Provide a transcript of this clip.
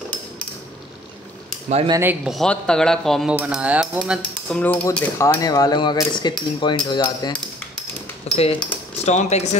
भाई मैंने एक बहुत तगड़ा कॉम्बो बनाया, वो मैं तुम लोगों को दिखाने वाला हूँ। अगर इसके 3 पॉइंट हो जाते हैं तो फिर स्टॉर्म पेगासस।